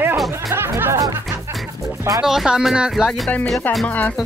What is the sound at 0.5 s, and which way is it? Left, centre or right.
Speech, right.